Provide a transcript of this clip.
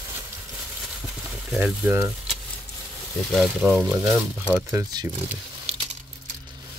در بیارن. اینقدر راه اومدن به خاطر چی بوده؟